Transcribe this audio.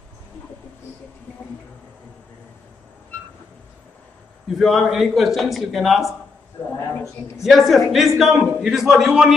If you have any questions, you can ask. Yes, yes, please come. It is for you only.